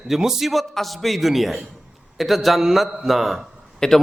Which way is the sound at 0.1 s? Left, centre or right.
Centre.